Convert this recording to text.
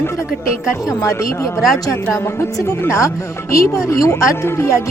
ಅಂತರಗಟ್ಟೆ ಕರಿಯಮ್ಮ ದೇವಿಯವರ ಜಾತ್ರಾ ಮಹೋತ್ಸವವನ್ನು ಈ ಬಾರಿಯೂ ಅದ್ದೂರಿಯಾಗಿ.